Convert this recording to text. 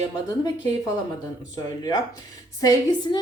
Ve keyif alamadığını söylüyor. Sevgisinin